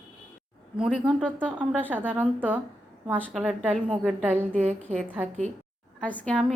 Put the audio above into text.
মুড়িঘণ্ট তো আমরা সাধারণত মাসকলের ডাল, মুগের ডাল দিয়ে খেয়ে থাকি। আজকে আমি